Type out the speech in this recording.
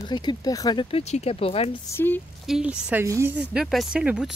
Récupère le petit caporal si il s'avise de passer le bout de